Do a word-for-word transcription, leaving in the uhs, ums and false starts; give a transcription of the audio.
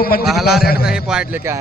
पहला रेड में ही पॉइंट लेके आए।